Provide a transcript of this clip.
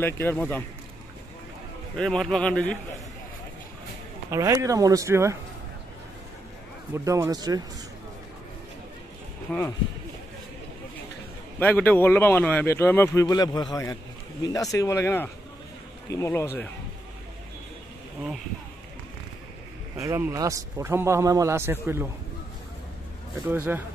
কেইটাত মই যাম। এই মহাত্মা গান্ধীজী আৰু সেইটো এটা মনেষ্ট্ৰী হয়, বুদ্ধ মনেষ্ট্ৰী। হা ভাই, গোটেই ৱৰ্ল্ডৰ পৰা মানুহ আহে। তই মই ফুৰিবলৈ ভয় খাওঁ ইয়াত, বিন্দাছ থাকিব লাগে না, কি মল আছে। অঁ, একদম লাষ্ট প্ৰথমবাৰ সময় মই লাষ্ট শেষ কৰিলোঁ। এইটো হৈছে।